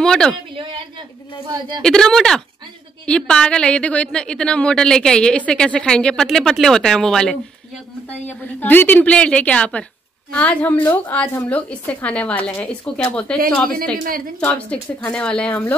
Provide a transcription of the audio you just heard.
मोटो, इतना मोटा, ये पागल है। ये देखो इतना इतना मोटा लेके आई है, इससे कैसे खाएंगे? पतले पतले होते हैं वो वाले। 2-3 प्लेट लेके आ पर। आज हम लोग इससे खाने वाले हैं। इसको क्या बोलते हैं? Chop stick. Chop stick से खाने वाले हैं हम लोग।